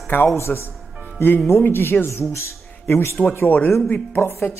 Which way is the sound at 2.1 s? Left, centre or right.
Left.